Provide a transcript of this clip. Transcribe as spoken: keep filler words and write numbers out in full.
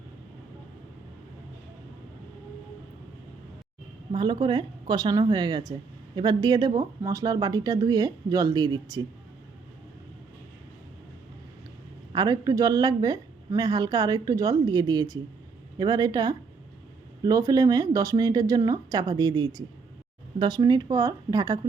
ভালো করে কষানো হয়ে গেছে। এবার দিয়ে দেব মশলার বাটিটা ধুয়ে জল দিয়ে দিচ্ছি। আরও একটু জল লাগবে, আমি হালকা আরও একটু জল দিয়ে দিয়েছি। এবার এটা লো ফ্লেমে দশ মিনিটের জন্য চাপা দিয়ে দিয়েছি। দশ মিনিট পর ঢাকা খুলে।